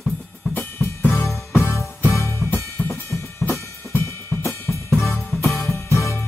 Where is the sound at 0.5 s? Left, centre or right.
Left.